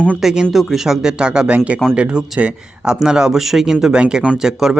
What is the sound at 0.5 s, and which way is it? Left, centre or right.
Speech, centre.